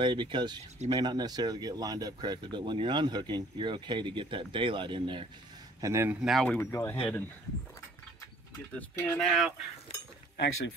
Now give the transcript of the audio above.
Because you may not necessarily get lined up correctly, but when you're unhooking, you're okay to get that daylight in there. And then now we would go ahead and get this pin out. Actually,